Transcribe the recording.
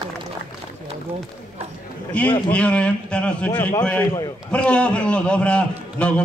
I vjerujem da nas očekuje vrlo, vrlo dobra nogometna.